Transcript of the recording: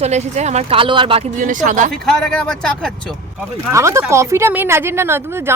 চলে এসেছে আমার কালো আর বাকি দুজনের সাদা। কফি খাওয়ার আগে আবার চা খাচ্ছ? আমার তো কফিটা মেইন এজেন্ডা নয়, তুমি তো।